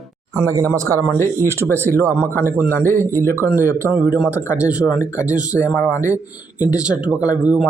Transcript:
అందరికీ నమస్కారం అండి. ఈస్ట్ ఫేస్ ఇల్లు అమ్మకానికి ఉందండి. ఇల్లు ఎక్కడ ఉందో చెప్తాను, వీడియో మాత్రం కట్ చేసి చూడండి. కట్ చేసి ఏమన్నా అండి, ఇంటి చుట్టుపక్కల వ్యూ.